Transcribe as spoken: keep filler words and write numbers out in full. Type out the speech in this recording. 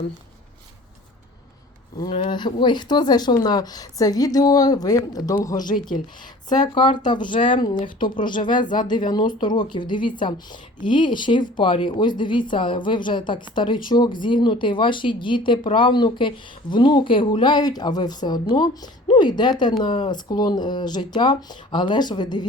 Е, Ой, хто зайшов на це відео, ви довгожитель. Це карта вже хто проживе за дев'яносто років. Дивіться, і ще й в парі. Ось дивіться, ви вже так старичок, зігнутий, ваші діти, правнуки, внуки гуляють, а ви все одно, ну, йдете на склон е, життя, але ж ви дивіться.